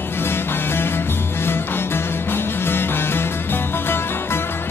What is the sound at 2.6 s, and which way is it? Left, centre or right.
Music, left.